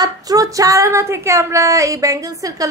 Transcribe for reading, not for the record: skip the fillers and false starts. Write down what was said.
মাত্র 4 আনা থেকে আমরা এই ব্যাঙ্গেলসের।